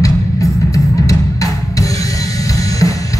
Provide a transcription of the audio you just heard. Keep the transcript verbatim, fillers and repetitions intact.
(no speech)